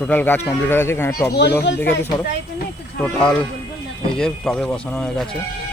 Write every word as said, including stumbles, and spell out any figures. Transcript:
Total গাছ complete হয়ে গেছে। এখানে টপগুলো দেখে একটু সরো। টোটাল এই যে টবে বসানো হয়ে গেছে।